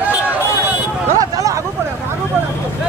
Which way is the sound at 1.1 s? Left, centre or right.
Right.